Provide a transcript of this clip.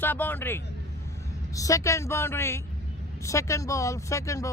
Boundary, second boundary, second ball, second ball.